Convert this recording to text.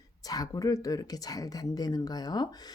자구를 또 이렇게 잘 단다는 거요.